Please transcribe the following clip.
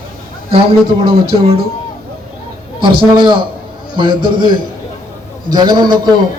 ఫ్యామిలీతో కూడా వచ్చేవాడు. పర్సనల్గా మా ఇద్దరిది జగనన్నకు.